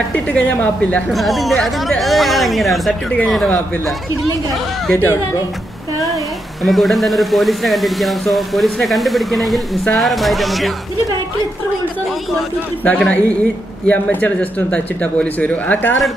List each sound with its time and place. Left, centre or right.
0.1 s speech: left
1.1 s speech: centre
6.6 s speech: centre
12.8 s speech: left